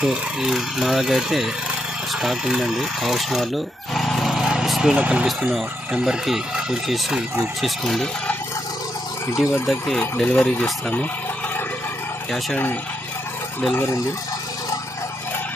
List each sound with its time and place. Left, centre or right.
0.0 s speech: centre
4.6 s vehicle: centre
4.9 s speech: right
6.0 s speech: centre
9.4 s speech: centre
10.2 s speech: centre